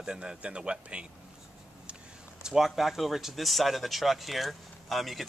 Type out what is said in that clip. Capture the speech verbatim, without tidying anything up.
than the, than the wet paint. Let's walk back over to this side of the truck here. Um, you can